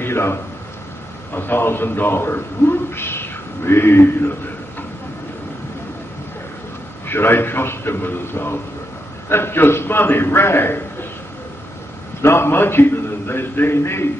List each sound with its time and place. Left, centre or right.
0.0 s a man's voice: left
7.1 s a man's voice: left
12.2 s a man's voice: left